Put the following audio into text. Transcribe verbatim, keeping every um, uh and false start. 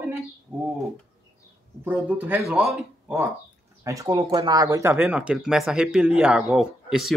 Né? O, o produto resolve, ó. A gente colocou na água aí, tá vendo? Ó, que ele começa a repelir a água, ó. Esse